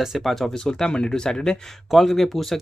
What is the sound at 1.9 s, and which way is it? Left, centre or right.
Speech, centre.